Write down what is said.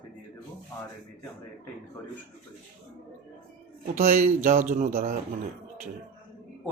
দিয়ে দেবো। আর এমনিতে আমরা একটা ইনকোয়ারিও শুরু করেছি। কোথায় যাওয়ার জন্য তারা মানে ট্রেন?